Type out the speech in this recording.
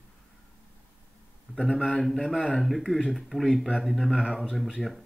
Mutta nämä nykyiset pulipäät, niin nämähän on semmosia.